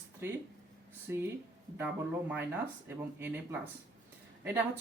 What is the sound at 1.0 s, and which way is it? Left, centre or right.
Speech, centre.